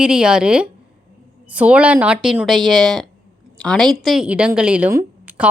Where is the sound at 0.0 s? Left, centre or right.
Centre.